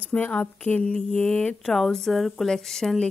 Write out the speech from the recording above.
मैं आपके लिए ट्राउज़र कलेक्शन।